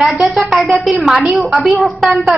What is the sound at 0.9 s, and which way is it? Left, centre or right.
A woman's voice, centre.